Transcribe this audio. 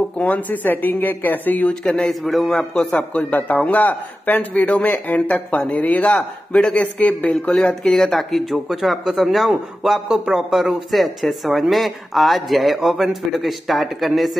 कौन सी सेटिंग है, कैसे यूज करना है, इस वीडियो में आपको सब कुछ बताऊंगा। फ्रेंड्स वीडियो में एंड तक बने रहिएगा, वीडियो के स्किप बिल्कुल ही मत कीजिएगा ताकि जो कुछ मैं आपको समझाऊं वो आपको प्रॉपर रूप से अच्छे से समझ में आ जाए। और फ्रेंड्स वीडियो के स्टार्ट करने से